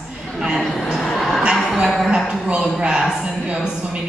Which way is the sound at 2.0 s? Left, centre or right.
Centre.